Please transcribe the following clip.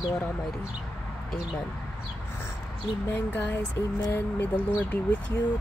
Lord Almighty. Amen. Amen, guys. Amen. May the Lord be with you.